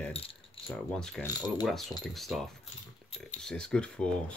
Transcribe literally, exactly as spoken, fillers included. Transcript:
So once again, all, all that swapping stuff, it's, it's good for.